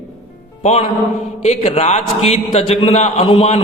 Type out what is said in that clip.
પણ એક રાજકીય તજજ્ઞના અનુમાન.